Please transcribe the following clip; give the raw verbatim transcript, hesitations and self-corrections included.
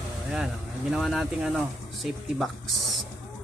Oh, ayan, oh, ginawa nating ano, safety box.